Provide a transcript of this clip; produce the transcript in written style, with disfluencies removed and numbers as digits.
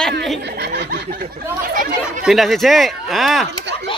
Pindah siji. Ah.